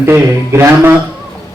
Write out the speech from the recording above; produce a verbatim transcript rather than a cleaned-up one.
అంటే గ్రామ.